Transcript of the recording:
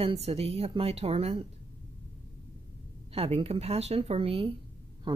Intensity of my torment? Having compassion for me, on